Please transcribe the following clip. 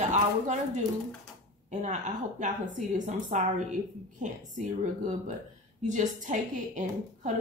All we're gonna do, and I hope y'all can see this. I'm sorry if you can't see it real good, but you just take it and cut a